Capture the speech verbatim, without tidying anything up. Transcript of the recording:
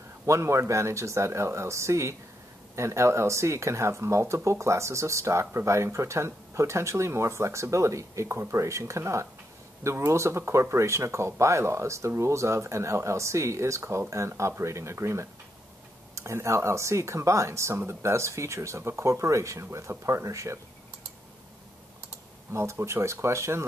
One more advantage is that L L C, an L L C can have multiple classes of stock, providing poten- potentially more flexibility. A corporation cannot. The rules of a corporation are called bylaws. The rules of an L L C is called an operating agreement. An L L C combines some of the best features of a corporation with a partnership. Multiple choice question.